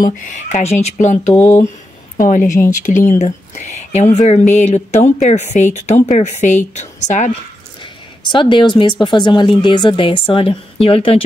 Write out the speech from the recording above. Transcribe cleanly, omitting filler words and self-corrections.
Que a gente plantou. Olha, gente, que linda. É um vermelho tão perfeito, tão perfeito, sabe? Só Deus mesmo pra fazer uma lindeza dessa, olha. E olha o tanto.